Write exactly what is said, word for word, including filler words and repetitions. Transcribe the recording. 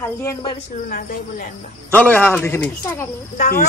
হালধি আনিব দিছিলো, নাযায় বোলে আনিবা। চলো আহা হালধিখিনি। ডাঙৰ।